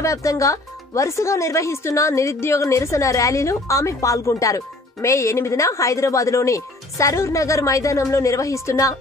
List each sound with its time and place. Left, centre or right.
0.0 s speech: left